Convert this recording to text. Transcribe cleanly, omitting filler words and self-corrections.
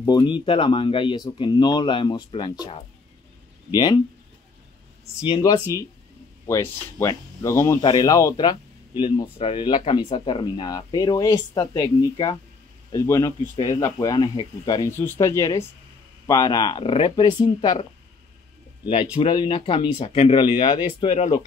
Bonita la manga y eso que no la hemos planchado. Bien, siendo así, pues bueno, luego montaré la otra y les mostraré la camisa terminada. Pero esta técnica es bueno que ustedes la puedan ejecutar en sus talleres para representar la hechura de una camisa, que en realidad esto era lo que